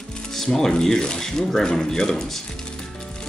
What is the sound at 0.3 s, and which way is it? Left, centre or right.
Speech, centre.